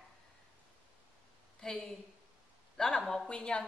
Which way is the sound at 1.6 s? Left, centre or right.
Centre.